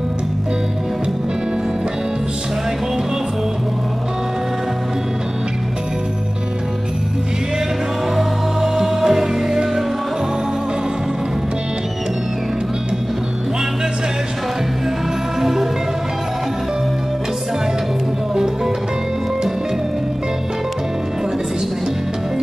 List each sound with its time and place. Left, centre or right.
8.2 s music: centre
15.4 s music: centre
18.3 s music: centre